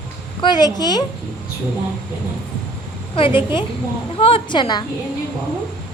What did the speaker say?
কই দেখি, কিচ্ছু লাগবে না। কই দেখি, হচ্ছে না। খেয়ে নে বরং।